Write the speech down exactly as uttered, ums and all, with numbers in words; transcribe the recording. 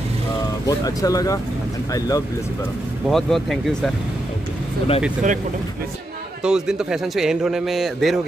बहुत अच्छा लगा and I love Bilasipara. बहुत बहुत thank you sir. Okay, तो उस दिन तो fashion show and होने में देर हो।